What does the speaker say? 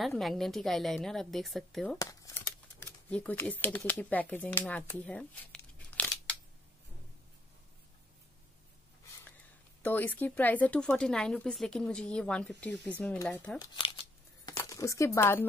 Magnetic eyeliner, आप देख सकते हो ये कुछ इस तरीके की पैकेजिंग में आती है। तो इसकी प्राइस है 249 रुपीज़, लेकिन मुझे ये 150 रुपीज़ में मिला था। उसके बाद।